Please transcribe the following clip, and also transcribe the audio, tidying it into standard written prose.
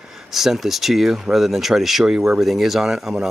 Sent this to you. Rather than try to show you where everything is on it, I'm going to